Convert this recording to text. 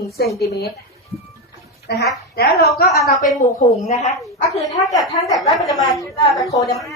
เซนติเมตร นะคะแล้วเราก็เอาเราเป็นหมูผงนะคะ ก็คือถ้าเกิดท่านอยากได้ปริมาณไตรโคเดอร์มา